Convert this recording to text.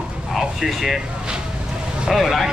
好，谢谢。好，来。